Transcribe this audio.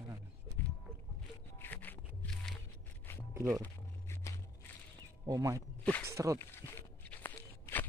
Iki lho. Omahe bek serut.